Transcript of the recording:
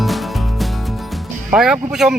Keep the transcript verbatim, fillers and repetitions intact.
ไปครับคุณผู้ชม